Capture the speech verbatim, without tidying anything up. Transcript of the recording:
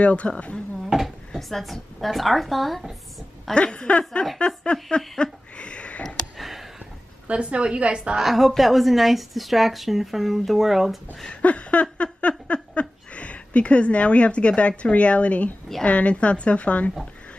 Real tough. Mm-hmm. So that's that's our thoughts on Dancing with the Stars. Let us know what you guys thought. I hope that was a nice distraction from the world. Because now we have to get back to reality. Yeah. And it's not so fun.